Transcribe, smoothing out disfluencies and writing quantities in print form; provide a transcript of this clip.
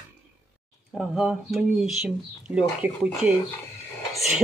Ага, мы не ищем легких путей.